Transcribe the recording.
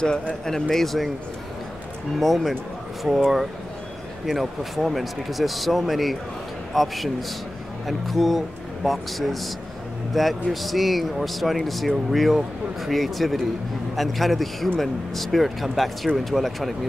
An amazing moment for performance because there's so many options and cool boxes that you're seeing or starting to see a real creativity and kind of the human spirit come back through into electronic music.